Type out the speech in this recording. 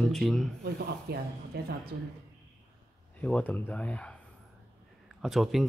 君。我讲后壁，后壁啥尊？彼我都毋知影。啊，左边。